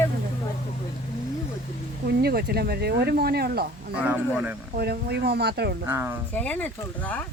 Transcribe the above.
കുഞ്ഞു കൊച്ചിലെ മരിച്ചു. ഒരു മോനേ ഉള്ളോ? ആ, മോനെ. ഒരു ഈ മോൻ മാത്രമേ ഉള്ളൂ. ആ. சொல்றா.